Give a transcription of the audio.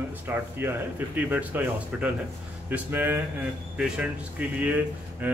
Start किया है। 50 beds का ये हॉस्पिटल है, जिसमें पेशेंट्स के लिए।